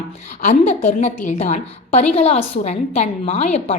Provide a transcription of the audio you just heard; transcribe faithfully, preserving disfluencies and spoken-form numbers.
அந்த தருணத்தில்தான் பரிகலாசுரன் தன் மாய.